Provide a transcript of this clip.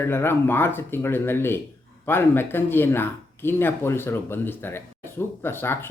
March ತಿಂಗಳಿನಲ್ಲಿ Pal ಮೆಕಂಜಿಯನ್ನು Kenya ಪೊಲೀಸರು ಬಂಧಿಸ್ತಾರೆ. ಸೂಕ್ತ ಸಾಕ್ಷ್ಯ.